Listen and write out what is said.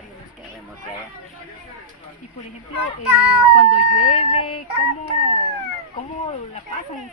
Los que vemos de allá. Y por ejemplo, cuando llueve, ¿cómo la pasan?